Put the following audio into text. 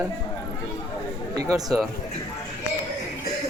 কি করছো?